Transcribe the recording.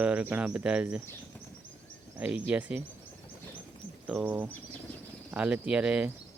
ઘણા બધા જ આવી ગયા છે. તો હાલ અત્યારે.